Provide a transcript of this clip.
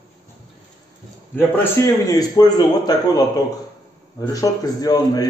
Для просеивания использую вот такой лоток. Решетка сделана.